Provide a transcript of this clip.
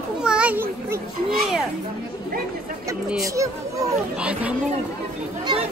Маленький. Нет. Нет. Почему? Потому.